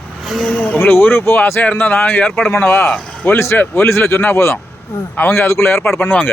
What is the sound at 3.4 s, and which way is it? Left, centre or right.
Speech, left.